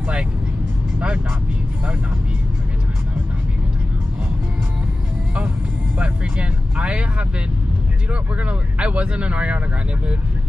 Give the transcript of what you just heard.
Like, that would not be a good time. That would not be a good time at all. Oh, but freaking, I have been, do you know what, I was in an Ariana Grande mood.